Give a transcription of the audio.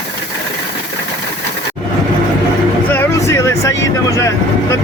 Загрузилися, їдемо вже до.